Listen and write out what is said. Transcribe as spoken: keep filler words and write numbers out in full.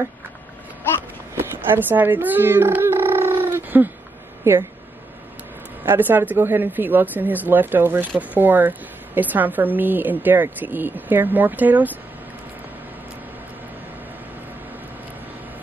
I decided to, here, I decided to go ahead and feed Luxon his leftovers before it's time for me and Derek to eat. Here, more potatoes.